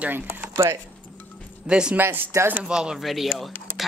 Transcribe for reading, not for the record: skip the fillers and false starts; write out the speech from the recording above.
During, but this mess does involve a video.